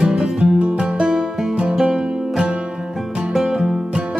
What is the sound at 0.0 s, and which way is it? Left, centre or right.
Music, right.